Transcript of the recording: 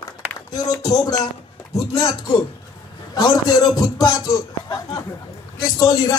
तेरो थोपडा भूतनाथको, घर तेरो फुटपाथ हो। के चलिरा।